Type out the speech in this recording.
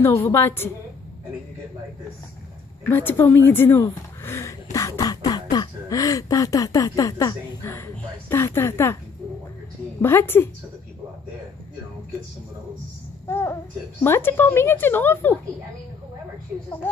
Novo, bate. Bate palminha de novo. Tá, tá, tá, tá. Tá, tá, tá, tá, tá. Tá, tá, tá. Bate. Bate palminha de novo.